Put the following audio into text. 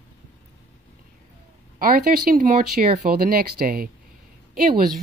Arthur seemed more cheerful the next day. It was